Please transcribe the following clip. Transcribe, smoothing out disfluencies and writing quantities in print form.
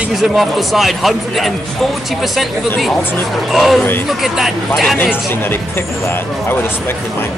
Him off the side, 140% for the lead. Alternate Oh, look at that damage! Interesting that he picked that. I would expect it might.